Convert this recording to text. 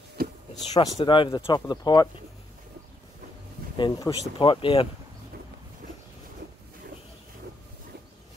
It's thrusted over the top of the pipe and push the pipe down.